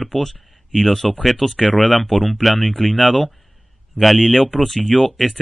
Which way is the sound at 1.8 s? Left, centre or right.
Centre.